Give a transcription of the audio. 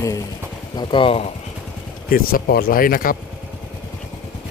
นี่แล้วก็ ติดสปอตไลท์นะครับ